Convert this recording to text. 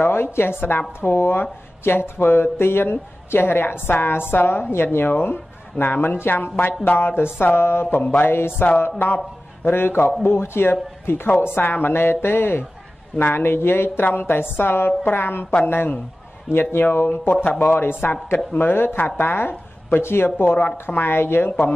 ចេះស្ដាប់ធម៌ ចេះធ្វើទាន ចេះរក្សាសិល ញាតិញោមណា មិនចាំបាច់ដល់ទៅសិល8 សិល10 ឬក៏បួសជាភិក្ខុសាមណេរទេណា និយាយត្រឹមតែសិល5ប៉ុណ្ណឹង ញាតិញោមពុទ្ធបរិស័ទគិតមើលថា តើប្រជាពលរដ្ឋខ្មែរយើងប្រ